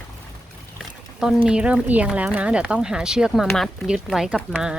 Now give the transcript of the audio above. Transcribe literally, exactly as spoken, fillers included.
ต้นนี้เริ่มเอียงแล้วนะ เดี๋ยวต้องหาเชือกมามัดยึดไว้กับไม้